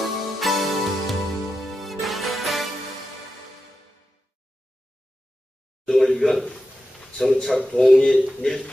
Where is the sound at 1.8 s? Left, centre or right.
Centre.